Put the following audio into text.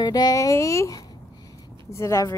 Day. Is it every